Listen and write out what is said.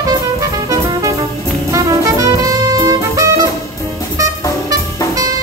(no speech)